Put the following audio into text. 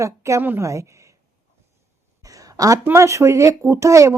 কেমন হয়? আত্মা শরীরে কোথায় এবং